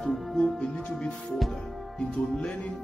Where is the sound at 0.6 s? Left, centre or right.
Left.